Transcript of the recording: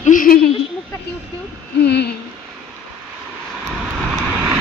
মুখটা cute cute. হুম।